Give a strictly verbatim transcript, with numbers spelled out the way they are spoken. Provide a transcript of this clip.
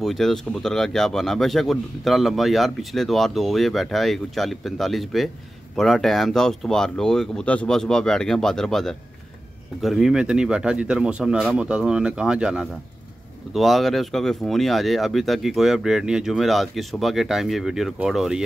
पूछते थे उस कबूतर का क्या बना। बेशक वो इतना लंबा यार, पिछले इतवार दो बजे बैठा है, एक चालीस पैंतालीस पे बड़ा टाइम था उस इतवार। लोगों के कबूतर सुबह सुबह बैठ गए बादर बादर, गर्मी में इतनी बैठा, जिधर मौसम नरम होता था उन्होंने कहाँ जाना था। तो दुआ करें उसका कोई फ़ोन ही आ जाए। अभी तक की कोई अपडेट नहीं है। जुमेरात की सुबह के टाइम ये वीडियो रिकॉर्ड हो रही है।